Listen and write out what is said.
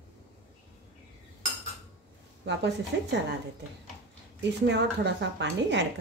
वापस इसे चला देते हैं। इसमें और थोड़ा सा पानी ऐड कर।